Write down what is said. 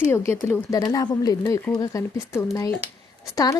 యోగ్యతలు, ధనలాభములు ఎన్నో ఎక్కువగా కనిపిస్తూ ఉన్నాయి. స్థాన